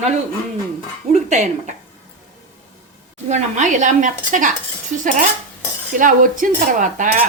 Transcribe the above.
ఉడుకుతాయి అన్నమాట. ఇదిగోండమ్మా, ఇలా మెత్తగా చూసారా, ఇలా వచ్చిన తర్వాత.